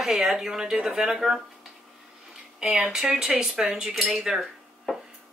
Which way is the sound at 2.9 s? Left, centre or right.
Centre.